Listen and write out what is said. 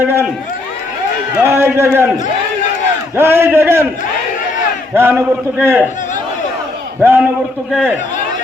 జగన్, జై జగన్, జై జగన్. ఫ్యాను గుర్తుకే, ఫ్యాను గుర్తుకే.